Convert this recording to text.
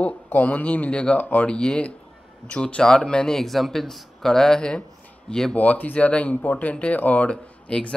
Common ही मिलेगा। और ये जो चार मैंने एग्जाम्पल्स कराया है ये बहुत ही ज़्यादा इम्पोर्टेंट है और एग्जाम।